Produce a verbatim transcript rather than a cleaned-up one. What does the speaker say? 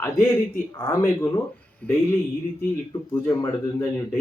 ಅದೇ ರೀತಿ ಆಮೆಗೂ ಡೈಲಿ ಈ ರೀತಿ ಇಟ್ಟು ಪೂಜೆ ಮಾಡೋದ್ರಿಂದ ನೀವು.